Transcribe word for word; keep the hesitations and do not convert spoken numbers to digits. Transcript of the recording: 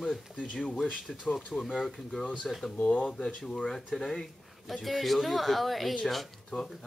Did you wish to talk to American girls at the mall that you were at today? Did you But there is no feel you could reach our age. Out and talk?